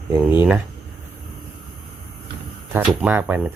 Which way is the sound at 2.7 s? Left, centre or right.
Centre.